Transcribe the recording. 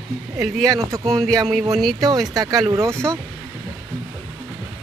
El día nos tocó un día muy bonito, está caluroso.